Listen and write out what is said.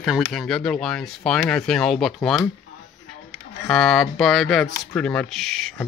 And we can get the lines fine, I think all but one. But that's pretty much